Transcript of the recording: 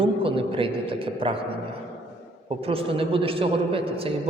Думку не прийде таке прагнення, бо просто не будеш цього робити. Це є.